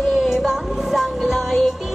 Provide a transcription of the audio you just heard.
देवान सांगला एक.